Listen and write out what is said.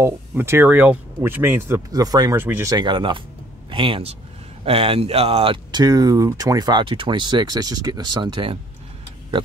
Material, which means the framers, we just ain't got enough hands. And 225, 226, it's just getting a suntan. Got